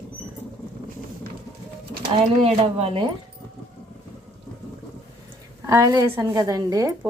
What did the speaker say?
Oil వేడవ్వాలి. Oil వేసాను కదండి.